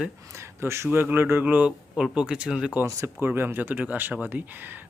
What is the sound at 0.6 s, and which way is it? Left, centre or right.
Speech, right.